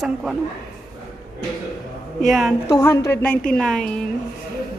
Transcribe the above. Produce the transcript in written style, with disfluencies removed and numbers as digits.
Ang ano? Yan, 299.